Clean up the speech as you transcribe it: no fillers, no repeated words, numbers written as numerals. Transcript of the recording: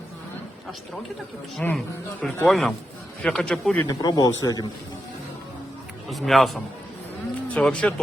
Аж троки такі пішли? Прикольно. Ще хачапурі не пробував з этим. З м'ясом. Це вообще.